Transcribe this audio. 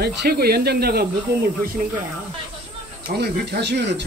아니, 최고 연장자가 모범을 보시는 거야. 장로님 그렇게 하시면은.